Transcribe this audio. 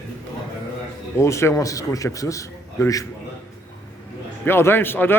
Oğuz Teoman, siz konuşacaksınız. Görüş. Bir aday.